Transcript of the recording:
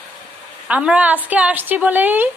আমরা আজকে আসছি বলেই।